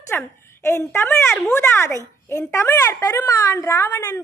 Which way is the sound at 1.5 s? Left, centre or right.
Left.